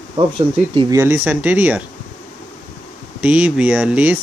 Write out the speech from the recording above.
Option 3, tibialis anterior. Tibialis.